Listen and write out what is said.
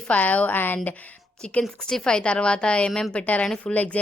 5 and chicken 65 తర్వాత ఏమేమి పెట్టారని ఫుల్.